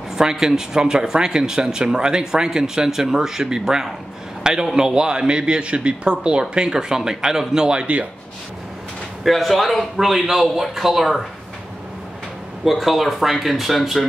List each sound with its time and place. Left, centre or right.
0.1 s a man's voice: centre
9.2 s speech: centre
12.6 s speech: centre